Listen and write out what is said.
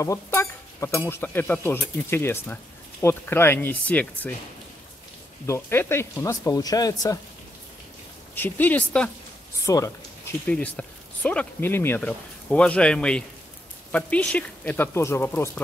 Вот так, потому что это тоже интересно. От крайней секции до этой у нас получается 440 миллиметров. Уважаемый подписчик, это тоже вопрос про